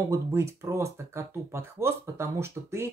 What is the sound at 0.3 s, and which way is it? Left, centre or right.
Speech, right.